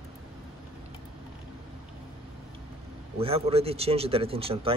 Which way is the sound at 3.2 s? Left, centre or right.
Centre.